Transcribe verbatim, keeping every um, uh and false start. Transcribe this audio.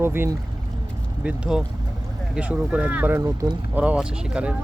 প্রবীণ বৃদ্ধ থেকে শুরু করে একবারে নতুন, ওরাও আছে শিকারের।